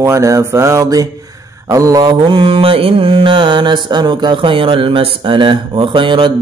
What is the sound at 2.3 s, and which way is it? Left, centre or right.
Speech, right.